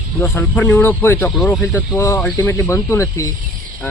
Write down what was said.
જો સલ્ફરની ઉણપ હોય તો ક્લોરોફિલ તત્વ અલ્ટિમેટલી બનતું નથી.